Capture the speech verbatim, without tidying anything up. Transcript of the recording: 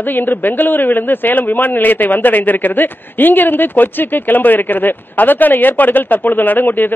இன்று பெங்களூருவிலிருந்து சேலம் விமான நிலையத்தை வந்தடைந்திருக்கிறது. இங்கிருந்து கொச்சிக்கு கிளம்ப இருக்கிறது. அதற்கான ஏற்பாடுகள் தற்பொழுது நடந்து.